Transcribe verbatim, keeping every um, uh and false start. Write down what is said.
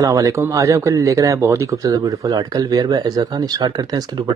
अस्सलाम वालेकुम। आज आपके लिए लेकर आए हैं बहुत ही खूबसूरत beautiful article wear by Aiza Khan. Start करते हैं इसके।